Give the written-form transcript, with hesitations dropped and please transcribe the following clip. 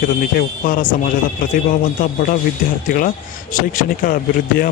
ದೊಂದಿಗೆ ಉಪ್ಪಾರ ಸಮಾಜದ ಪ್ರತಿಭಾವಂತ ಬಡ ವಿದ್ಯಾರ್ಥಿಗಳ ಶೈಕ್ಷಣಿಕ ಅಭಿವೃದ್ಧಿಯ.